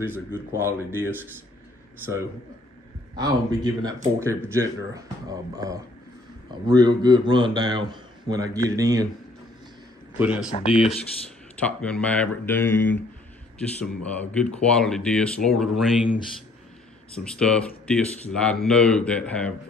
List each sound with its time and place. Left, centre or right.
0.0 s a man's voice: centre
3.2 s a man's voice: centre
10.1 s speech: centre